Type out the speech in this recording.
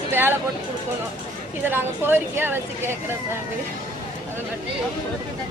வேலை போட்டு கொடுக்கணும். இதை நாங்கள் கோரிக்கையாக வச்சு கேட்குறோம் சாமி. அதை மட்டும்.